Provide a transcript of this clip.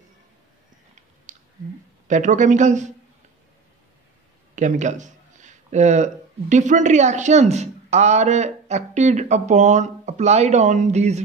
Petrochemicals, chemicals. Different reactions are acted upon, applied on these.